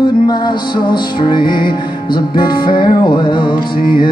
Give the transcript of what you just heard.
My soul straight as I bid farewell to you.